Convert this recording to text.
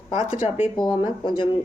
பார்த்துட்டு அப்படியே போகாமல் கொஞ்சம்.